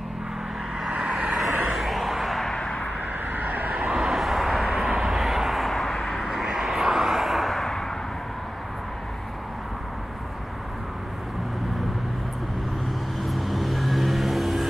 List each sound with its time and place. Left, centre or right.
0.8 s vehicle: centre
3.3 s vehicle: right
3.8 s vehicle: centre
4.3 s vehicle: centre
13.2 s vehicle: centre